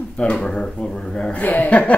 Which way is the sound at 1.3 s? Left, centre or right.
Left.